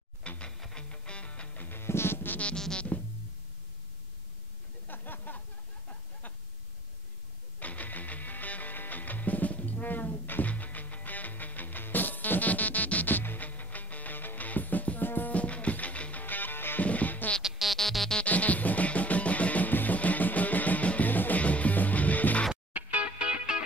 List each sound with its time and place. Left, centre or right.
0.2 s music: left
1.7 s insect: left
2.5 s music: centre
4.8 s a sound: left
7.5 s music: left
15.3 s music: left
16.8 s music: left
17.4 s music: centre
17.7 s music: centre
18.2 s music: left
21.1 s music: left
21.4 s music: left
22.7 s music: right
23.1 s music: right